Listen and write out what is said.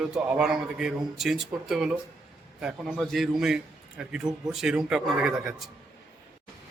তো আবার আমাদেরকে রুম চেঞ্জ করতে হলো। তো এখন আমরা যে রুমে আর কি ঢুকবো সেই রুমটা আপনাদেরকে দেখাচ্ছি।